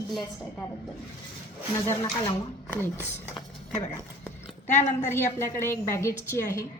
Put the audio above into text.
Blessed आहे त्याबद्दल. नजर नका लावू प्लीज. हे बघा, त्यानंतर ही आपल्याकडे एक बॅगेटची आहे.